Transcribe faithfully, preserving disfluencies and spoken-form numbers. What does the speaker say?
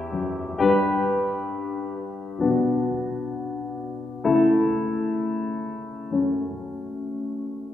(no speech)